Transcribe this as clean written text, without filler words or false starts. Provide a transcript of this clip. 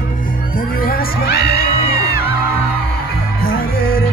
Then you asked my name. I didn't.